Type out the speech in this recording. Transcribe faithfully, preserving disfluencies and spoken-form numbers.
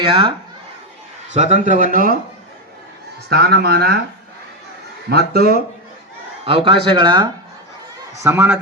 ಸ್ವಾತಂತ್ರ್ಯವನ್ನು, ಸ್ಥಾನಮಾನ ಮತ್ತು ಅವಕಾಶಗಳ ಸಮಾನತೆ.